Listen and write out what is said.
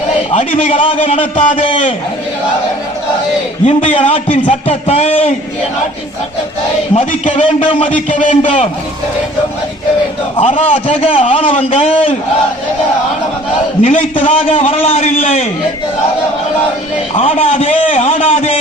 அடிமைகளாக நடத்தாதே. இந்திய நாட்டின் சட்டத்தை மதிக்க வேண்டும், மதிக்க வேண்டும். அராஜக ஆணவங்கள் நிலைத்ததாக வரலாறு இல்லை. ஆடாதே, ஆடாதே.